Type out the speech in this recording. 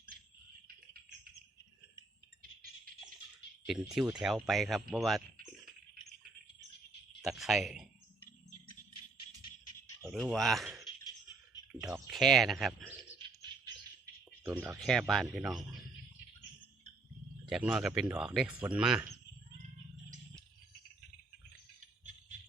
เป็นทิวแถวไปครับว่า ตะไคร้ หรือว่า ดอกแค่นะครับ ต้นดอกแค่บ้านพี่น้อง จากนอกก็เป็นดอกเด้ฝนมา